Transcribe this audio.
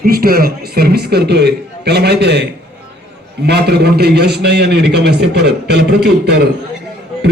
उत्कृष्ट सर्व्हिस करतोय, त्याला माहिती आहे, मात्र कोणते यश नाही आणि रिकामे हस्ते परत. त्याला प्रत्युत्तर.